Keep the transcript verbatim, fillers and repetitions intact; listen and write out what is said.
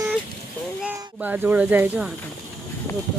બા જોડે જાય જો આગળ.